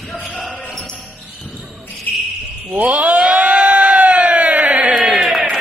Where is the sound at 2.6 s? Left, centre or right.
Right.